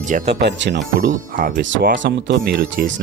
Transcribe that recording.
జతపరిచినప్పుడు ఆ విశ్వాసంతో మీరు చేసిన.